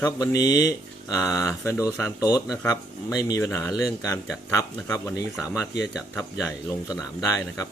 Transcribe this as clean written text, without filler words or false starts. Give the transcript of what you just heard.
ครับวันนี้ เฟร์นันโดซานโตสนะครับไม่มีปัญหาเรื่องการจัดทัพนะครับ วันนี้สามารถที่จะจัดทัพใหญ่ลงสนามได้นะครับ